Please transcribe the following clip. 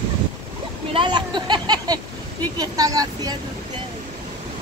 Mírala. ¿Y qué están haciendo ustedes?